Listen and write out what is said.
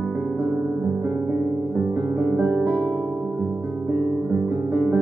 (no speech)